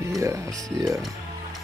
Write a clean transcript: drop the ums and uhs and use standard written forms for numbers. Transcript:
Yes, yeah.